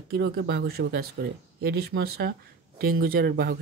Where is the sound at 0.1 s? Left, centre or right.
Right.